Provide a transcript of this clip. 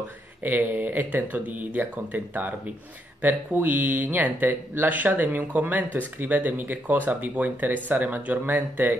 e tento di accontentarvi. Per cui niente, lasciatemi un commento e scrivetemi che cosa vi può interessare maggiormente.